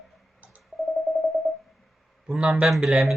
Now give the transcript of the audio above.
Bundan ben bile emin.